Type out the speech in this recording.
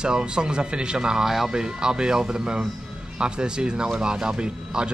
So as long as I finish on a high, I'll be over the moon. After the season that we've had, I'll